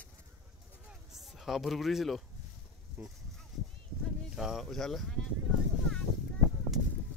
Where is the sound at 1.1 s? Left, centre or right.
Centre.